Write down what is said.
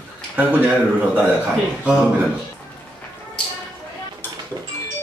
还过年的时候大家看，都没看着。